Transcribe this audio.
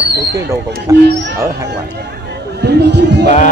của chế độ cộng sản ở hải ngoại. Và.